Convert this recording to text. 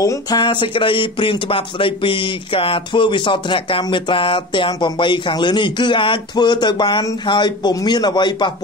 ងថា សេចក្តីព្រាងច្បាប់ស្តីពីការធ្វើវិសោធនកម្មមាត្រាទាំង8ខាងលើនេះ គឺអាចធ្វើទៅបាន ហើយពុំមានអ្វីប៉ះ